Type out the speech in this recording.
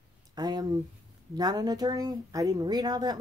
I am not an attorney. I didn't read all that.